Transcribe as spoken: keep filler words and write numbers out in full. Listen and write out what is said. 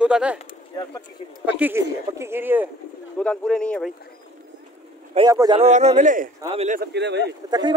दो दांत है यार, पक्की खीरी पक्की खीरी है, पक्की खीरी है, दो दांत पूरे नहीं है भाई। भाई आपको जानवर वानवर मिले? हाँ मिले, सब खीरे भाई। तकरीबन।